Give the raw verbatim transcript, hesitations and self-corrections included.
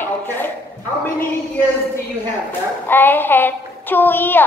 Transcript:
Okay. How many ears do you have, Dad? I have two ears.